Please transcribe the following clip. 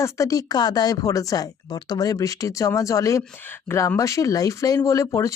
রাস্তাটি কাদায় ভরে যায়। বর্তমানে বৃষ্টির জমা জলে গ্রামবাসীর লাইফলাইন বলে পরিচিত।